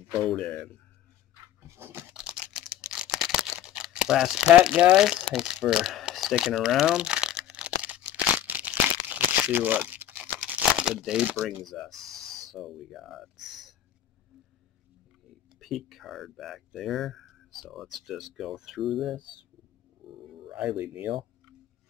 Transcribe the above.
Bowden. Last pack, guys. Thanks for sticking around. Let's see what the day brings us. So we got a peak card back there. So let's just go through this. Riley Neal.